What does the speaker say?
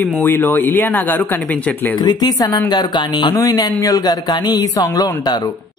మూవీలో ఇలియానా గారు కనిపించట్లేదు. కృతి సనన్ గారు కానీ అను ఇమాన్యుయల్ గారు కానీ ఈ సాంగ్ లో ఉంటారు.